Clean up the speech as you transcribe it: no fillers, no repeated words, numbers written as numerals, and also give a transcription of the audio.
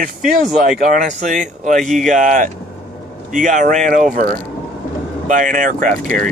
It feels like, honestly, like you got ran over by an aircraft carrier.